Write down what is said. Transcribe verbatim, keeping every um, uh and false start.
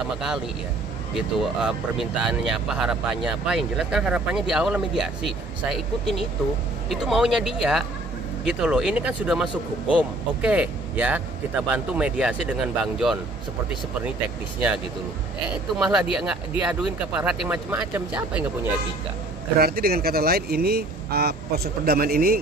Kali ya gitu, uh, permintaannya apa, harapannya apa, yang jelas kan harapannya di awal mediasi, saya ikutin itu, itu maunya dia gitu loh. Ini kan sudah masuk hukum, oke ya, kita bantu mediasi dengan Bang John seperti seperti teknisnya gitu loh. Eh itu malah dia nggak diaduin ke aparat yang macam-macam. Siapa yang nggak punya etika? Berarti dengan kata lain ini uh, proses perdamaian ini.